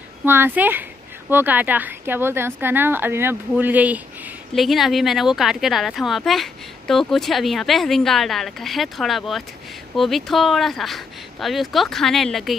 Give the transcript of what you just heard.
वहाँ से वो काटा, क्या बोलते हैं उसका नाम, अभी मैं भूल गई, लेकिन अभी मैंने वो काट के डाला था वहाँ पे। तो कुछ अभी यहाँ पे रिंगाल डाल रखा है थोड़ा बहुत, वो भी थोड़ा सा, तो अभी उसको खाने लग गई।